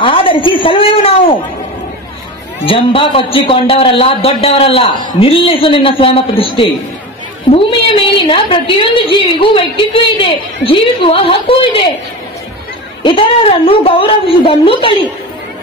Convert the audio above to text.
ಆದರಿಸಿ ಸಲುವೆವು ನಾವು. ಜಂಬ ಕೊಚ್ಚಿಕೊಂಡವರಲ್ಲ ದೊಡ್ಡವರಲ್ಲ, ನಿಲ್ಲಿಸು ನಿನ್ನ ಸ್ವಯಂ ಪ್ರತಿಷ್ಠೆ. ಭೂಮಿಯ ಮೇಲಿನ ಪ್ರತಿಯೊಂದು ಜೀವಿಗೂ ವ್ಯಕ್ತಿತ್ವ ಇದೆ, ಜೀವಿಸುವ ಹಕ್ಕು ಇದೆ. ಇತರರನ್ನು ಗೌರವಿಸುವುದನ್ನು ಕಲಿ.